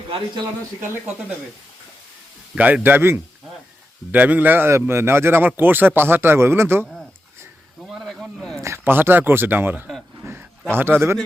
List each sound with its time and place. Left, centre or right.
2.6 s a man's voice: centre
7.9 s a sound: centre
8.6 s a man's voice: right